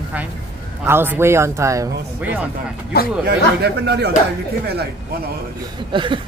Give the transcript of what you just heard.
Time? I was way on time. Way on time. You were Yeah, you were definitely on time. You came at like 1 hour earlier.